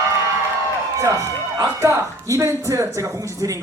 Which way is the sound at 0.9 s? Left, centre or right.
Right.